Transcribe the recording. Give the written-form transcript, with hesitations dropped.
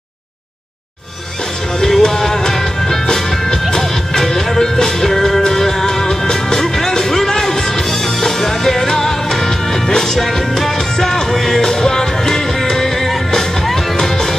Tell me why when everything turned around. Who plays Blue Notes? Looking up and checking up so you walk in.